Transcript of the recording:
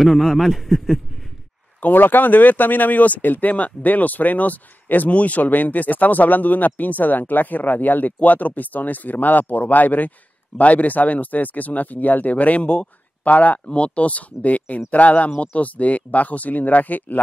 Bueno, nada mal. Como lo acaban de ver también, amigos, el tema de los frenos es muy solvente. Estamos hablando de una pinza de anclaje radial de 4 pistones firmada por Bybre. Bybre, saben ustedes que es una filial de Brembo para motos de entrada, motos de bajo cilindraje.